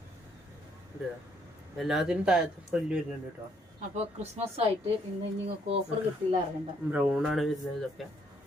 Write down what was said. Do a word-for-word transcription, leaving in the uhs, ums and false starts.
ഇതാ. എല്ലാത്തിനും താഴത്തെ ഫ്രില്ല് വരുന്നുണ്ട് കേട്ടോ. അപ്പൊ ക്രിസ്മസ് ആയിട്ട് ഇന്ന് നിങ്ങൾക്ക് ഓഫർ കിട്ടില്ല, അറിയണ്ട. ബ്രൗൺ ആണ് വരുന്നത് ഇതൊക്കെ.